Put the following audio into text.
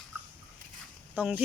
ตรงที่